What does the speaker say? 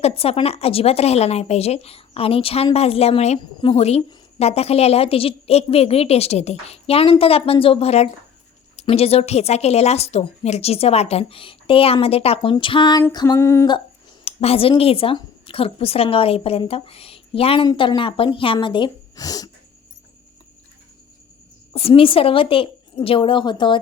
कच्चापणा अजिबात राहिला नाही पाहिजे आणि छान भाजल्यामुळे मोहरी दाताखाली आल्यावर त्याची एक वेगळी टेस्ट येते. यानंतर आपण जो भरड म्हणजे जो ठेचा केलेला असतो मिरचीचं वाटण, ते यामध्ये टाकून छान खमंग भाजून घ्यायचं खरपूस रंगावर येईपर्यंत. यानंतर ना आपण ह्यामध्ये मी सर्व ते जेवढं होतं.